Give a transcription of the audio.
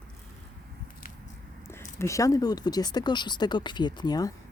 Wysiany był 26 kwietnia.